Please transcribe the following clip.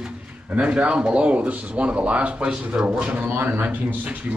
And then down below, this is one of the last places they were working in the mine in 1961.